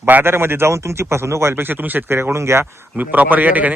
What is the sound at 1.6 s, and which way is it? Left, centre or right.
Speech, right.